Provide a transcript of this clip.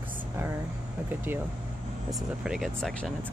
Are a good deal. This is a pretty good section. It's